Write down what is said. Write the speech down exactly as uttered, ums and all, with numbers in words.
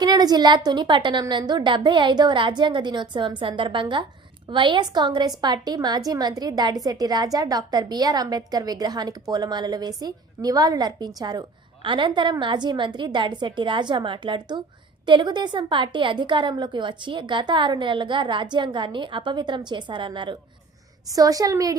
కాకినాడ జిల్లా తుని పట్టణం నందు డెబ్బై ఐదవ రాజ్యాంగ దినోత్సవం సందర్భంగా వైఎస్ కాంగ్రెస్ పార్టీ మాజీ మంత్రి దాడిశెట్టి రాజా డాక్టర్ బిఆర్ అంబేద్కర్ విగ్రహానికి పూలమాలలు వేసి నివాళులర్పించారు. అనంతరం మాజీ మంత్రి దాడిశెట్టి రాజా మాట్లాడుతూ, తెలుగుదేశం పార్టీ అధికారంలోకి వచ్చి గత ఆరు నెలలుగా రాజ్యాంగాన్ని అపవిత్రం చేశారన్నారు. Social media.